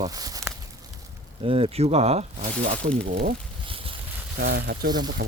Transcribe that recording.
예, view가 아주 압권이고. 자, 앞쪽으로 한번 가볼까요?